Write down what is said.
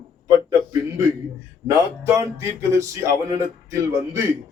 பட்ட பின்பு நாத்தான் தீர்க்கதரிசி அவனிடத்தில் வந்து,